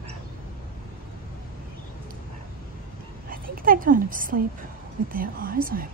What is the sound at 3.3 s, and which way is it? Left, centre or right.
A woman's voice, right.